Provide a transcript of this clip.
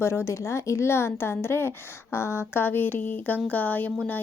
ಬರೋದಿಲ್ಲ. ಇಲ್ಲ ಅಂತ ಅಂದರೆ ಕಾವೇರಿ, ಗಂಗಾ, ಯಮುನಾ.